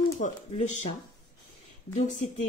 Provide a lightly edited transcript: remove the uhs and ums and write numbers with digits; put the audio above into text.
Pour le chat, donc c'était